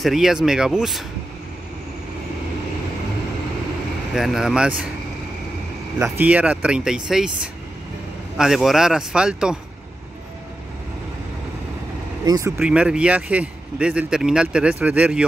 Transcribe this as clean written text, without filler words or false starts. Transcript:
Carrocerías Megabús. Vean nada más la Fiera 36 a devorar asfalto en su primer viaje desde el terminal terrestre de Río